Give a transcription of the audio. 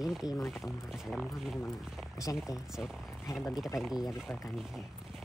Community, mga taong makakasalamuha mo, mga pasyente. So, I have a bit of idea before coming here.